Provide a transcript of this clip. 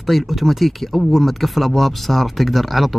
طي الاوتوماتيكي أول ما تقفل الأبواب صار تقدر على طول.